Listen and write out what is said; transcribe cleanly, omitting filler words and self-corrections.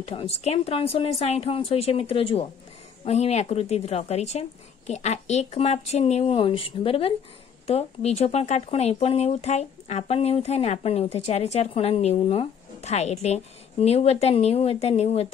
અંશ. કેમ 360 અંશ હોય છે મિત્રો? જુઓ, અહીં મેં આકૃતિ ડ્રો કરી છે કે આ એક માપ છે 90 અંશનું, બરાબર? તો બીજો પણ કાટખૂણો એ પણ 90 થાય, આ પણ 90 થાય ને આ પણ 90 થાય. ચારે ચાર ખૂણા 90નો થાય, એટલે 90 વત્તા 90 વત્તા 90 વત્તા.